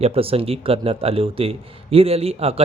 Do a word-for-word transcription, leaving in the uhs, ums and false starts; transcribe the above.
या प्रसंगी करण्यात आले होते. ही रॅली आकाश.